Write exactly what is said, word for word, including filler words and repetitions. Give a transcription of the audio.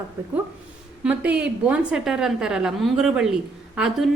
ಹಾಕಬೇಕು. ಮತ್ತು ಈ ಬೋನ್ ಸೆಟರ್ ಅಂತಾರಲ್ಲ, ಮುಂಗುರು ಬಳ್ಳಿ, ಅದನ್ನು.